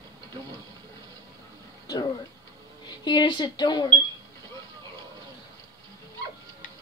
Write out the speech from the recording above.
Don't worry. Don't worry. He just said, don't worry.